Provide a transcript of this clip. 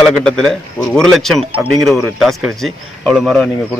காலகட்டத்தில் ஒரு 1 லட்சம் அப்படிங்கிற ஒரு டாஸ்க்கை வச்சு அவ்வளோ மரம் நீங்கள்.